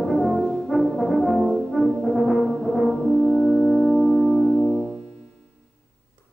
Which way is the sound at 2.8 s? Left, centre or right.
Centre.